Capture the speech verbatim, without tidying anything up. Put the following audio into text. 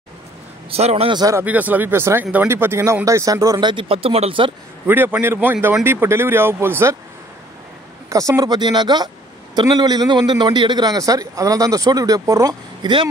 Sir வணக்கம் sir, அபிகாசில் அபி பேசுகிறேன். இந்த வண்டி பார்த்தீங்கன்னா ஹுண்டாய் சாண்ட்ரோ ரெண்டாயிரத்தி பத்து model sir. Video பண்ணியிருப்போம். இந்த வண்டி இப்போ டெலிவரி ஆக போகுது சார். கஸ்டமர் பார்த்தீங்கன்னாக்கா திருநெல்வேலியிலேருந்து வந்து இந்த வண்டி எடுக்கிறாங்க சார். அதனால தான் இந்த ஷோடு வீடியோ போடுறோம். இதே.